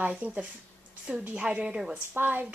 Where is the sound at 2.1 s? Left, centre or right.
Right.